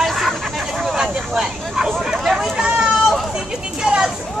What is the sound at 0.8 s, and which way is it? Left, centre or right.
Vehicle, centre.